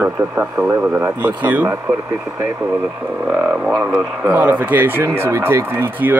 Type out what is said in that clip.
Just have to live with it. EQ. I put a piece of paper with one of those modifications. So we take the EQ.